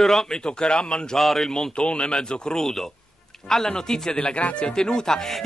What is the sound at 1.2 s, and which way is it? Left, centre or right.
Speech, centre.